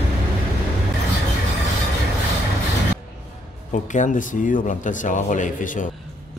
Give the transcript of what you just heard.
¿Por qué han decidido plantarse abajo el edificio?